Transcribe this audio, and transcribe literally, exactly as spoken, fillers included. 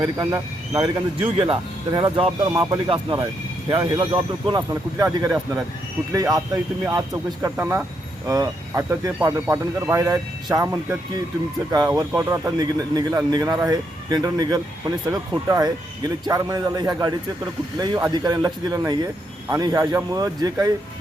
नागरिकांना नागरिकांचा जीव गेला तर ह्याला जबाबदार महापालिका असणार आहे. ह्या ह्याला जबाबदार कोण असणार? कुठले अधिकारी असणार आहेत? कुठलेही? आता तुम्ही आज चौकशी करताना अ, आता ते पाट पाटणकर बाहेर आहेत. शहा म्हणतात की तुमचं का वर्क ऑर्डर आता निघ निघला निघणार आहे, टेंडर निघेल, पण हे सगळं खोटं आहे. गेले चार महिने झाले ह्या गाडीचे कडे कुठल्याही अधिकाऱ्यांनी लक्ष दिलं नाही आहे आणि ह्याच्यामुळं जे काही.